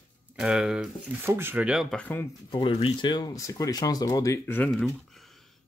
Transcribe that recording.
Il faut que je regarde par contre pour le retail, c'est quoi les chances d'avoir des jeunes loups.